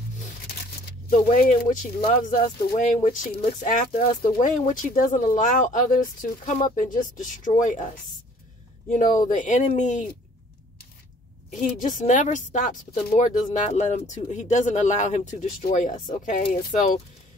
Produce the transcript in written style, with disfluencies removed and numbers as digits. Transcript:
The way in which he loves us, the way in which he looks after us, the way in which he doesn't allow others to come up and just destroy us. You know, the enemy, he just never stops, but the Lord does not let him to, he doesn't allow him to destroy us, okay? And so